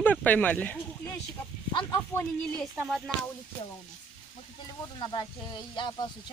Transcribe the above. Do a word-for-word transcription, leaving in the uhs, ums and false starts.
Рыбок поймали? Клещиков. А Афоне не лезь, там одна улетела у нас. Мы хотели воду набрать, я по.